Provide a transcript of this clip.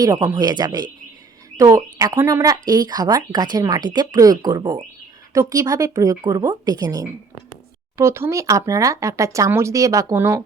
রকম হয়ে যাবে। তো এখন আমরা এই খাবার গাছের মাটিতে প্রয়োগ করব। তো কিভাবে প্রয়োগ করব দেখে নিন। প্রথমে আপনারা একটা চামচ দিয়ে বা কোনো